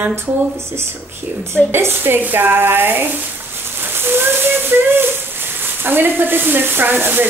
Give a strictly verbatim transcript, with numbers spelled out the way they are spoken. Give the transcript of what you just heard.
Mantle. This is so cute. This big guy. Look at this. I'm gonna put this in the front of the